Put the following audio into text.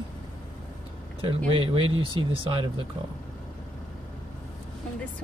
Where do you see the side of the car? On this.